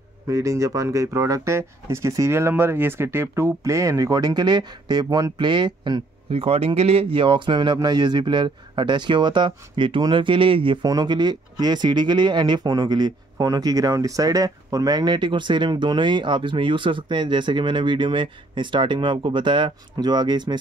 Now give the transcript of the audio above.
Made in Japan का ये product है। इसके सीरियल नंबर, ये इसके tape 2 play and recording के लिए, tape 1 play and recording के लिए, ये ऑक्स में मैंने अपना USB player attach किया हुआ था, ये ट्यूनर के लिए, ये फ़ोनों के लिए, ये CD के लिए एंड ये फ़ोनों के लिए। फ़ोनों की ग्राउंड इस साइड है और मैग्नेटिक और सेरेमिक दोनों ही आप इसमें यूज़ कर सकते हैं, जैसे कि मैंने वीडियो में स्टार्टिंग में आपको बताया। जो आगे इसमें।